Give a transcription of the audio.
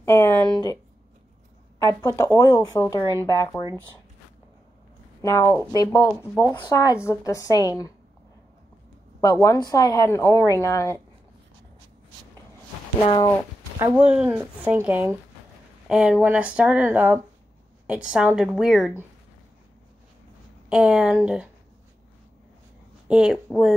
And I put the oil filter in backwards. Now, they both sides look the same, but one side had an O-ring on it. Now, I wasn't thinking, and when I started up, it sounded weird. And it